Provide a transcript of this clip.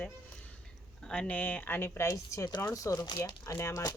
અને આની પ્રાઇસ છે 300 રૂપિયા. અને આમાં